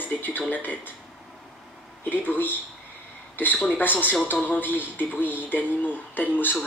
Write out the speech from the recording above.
Dès que tu tournes la tête. Et des bruits, de ce qu'on n'est pas censé entendre en ville, des bruits d'animaux, d'animaux sauvages.